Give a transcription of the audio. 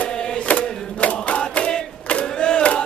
青春の秋。